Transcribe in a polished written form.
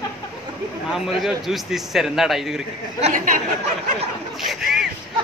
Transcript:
మామూలుగా జ్యూస్ తీసేశారు ఇందాడ ఐదుగురికి.